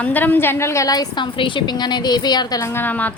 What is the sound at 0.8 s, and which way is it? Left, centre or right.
Speech, left.